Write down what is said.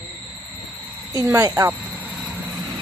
In my app.